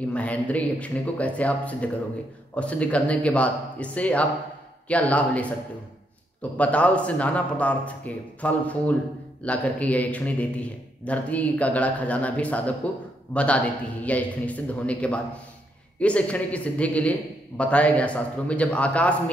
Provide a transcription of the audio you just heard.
महेंद्री यक्षिणी को कैसे आप सिद्ध करोगे और सिद्ध करने के बाद इससे आप क्या लाभ ले सकते हो। तो पताल से नाना पदार्थ के फल फूल ला करके यह यक्षिणी देती है। धरती का गड़ा खजाना भी साधक को बता देती है यह यक्षिणी सिद्ध होने के बाद। इस यक्षिणी की सिद्धि के लिए बताया गया शास्त्रों में, जब आकाश में।